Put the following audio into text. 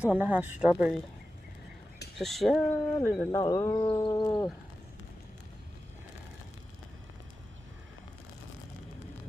Nó ha strawberry. Xíu lên nó.